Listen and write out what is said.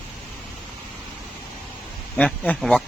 Vak.